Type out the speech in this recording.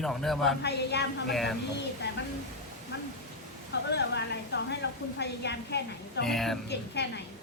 น้องเด้อว่า ความพยายามเขามันก็มี แต่มัน เขาก็เรียกว่าอะไร ต่อให้เราคุณพยายามแค่ไหน ต่อให้คุณเก่งแค่ไหน